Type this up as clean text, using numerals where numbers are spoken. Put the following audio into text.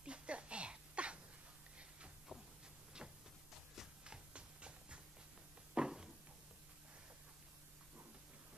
Lite att äta. Kom.